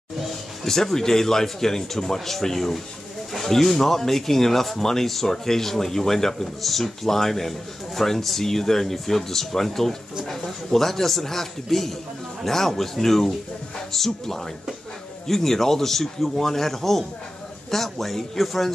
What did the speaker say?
Is everyday life getting too much for you? Are you not making enough money so occasionally you end up in the soup line and friends see you there and you feel disgruntled? Well, that doesn't have to be. Now with new Soupline, you can get all the soup you want at home. That way, your friends